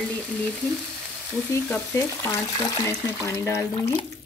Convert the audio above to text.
ली थी उसी कप से 5 कप मैं इसमें पानी डाल दूँगी।